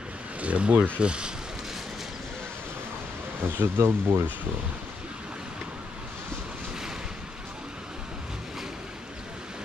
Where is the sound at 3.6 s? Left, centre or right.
Right.